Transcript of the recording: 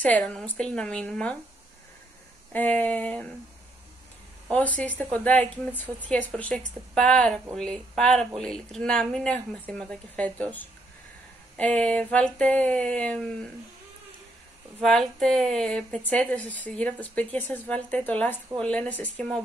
Ξέρω, να μου στείλει ένα μήνυμα. Όσοι είστε κοντά εκεί με τις φωτιές, προσέξτε πάρα πολύ, πάρα πολύ, ειλικρινά, μην έχουμε θύματα και φέτος. Βάλτε πετσέτες γύρω από τα σπίτια σας, βάλτε το λάστιχο, λένε σε σχήμα.